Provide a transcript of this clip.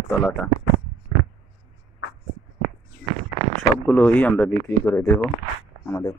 তলাটা। সবগুলোই আমরা বিক্রি করে দেব। আমাদের।